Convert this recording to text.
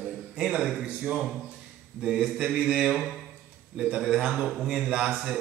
En la descripción de este video le estaré dejando un enlace.